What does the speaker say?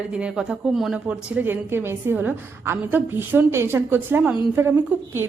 দিনের কথা খুব মনে পড়ছিল যেদিনকে মেসি হলো। আমি তো ভীষণ টেনশন করছিলাম, আমি ইনফ্যাক্ট আমি খুব।